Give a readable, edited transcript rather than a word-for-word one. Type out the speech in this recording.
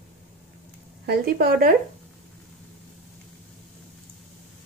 हल्दी पाउडर।